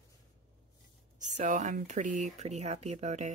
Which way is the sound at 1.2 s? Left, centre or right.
Right.